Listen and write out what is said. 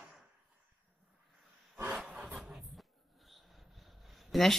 今天。